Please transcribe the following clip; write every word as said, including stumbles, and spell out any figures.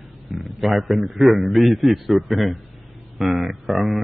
กลายเป็นเครื่องดีที่สุด ของ